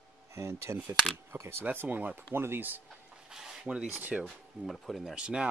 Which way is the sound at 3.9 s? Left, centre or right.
Right.